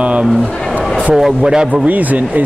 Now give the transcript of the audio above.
for whatever reason,